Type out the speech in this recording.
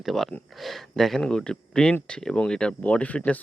নিতে পারেন। দেখেন গরুটির প্রিন্ট এবং এটার বডি ফিটনেস।